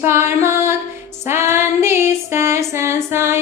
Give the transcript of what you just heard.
Parmak, sen de istersen say.